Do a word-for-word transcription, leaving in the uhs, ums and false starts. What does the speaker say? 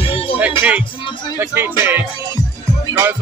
Hecate, Hecate, goddess.